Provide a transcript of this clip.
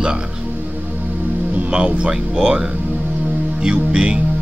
Lar. O mal vai embora e o bem